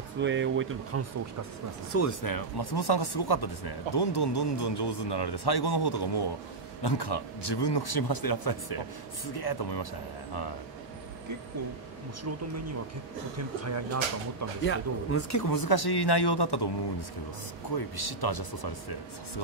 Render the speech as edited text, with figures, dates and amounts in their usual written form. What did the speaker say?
撮影を終えての感想を聞かせてください。そうですね、松本さんがすごかったですね。どんどんどんどん上手になられて、最後の方とかもうなんか自分の口回してラップされてて、すげえと思いましたね。はい。結構もう素人目には結構テンポ早いなと思ったんですけど、いや、結構難しい内容だったと思うんですけど、すっごいビシッとアジャストされてて、さすが。